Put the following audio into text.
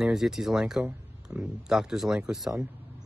My name is Yitzi Zelenko. I'm Dr. Zelenko's son.